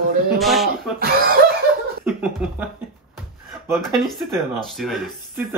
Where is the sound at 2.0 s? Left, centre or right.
Centre.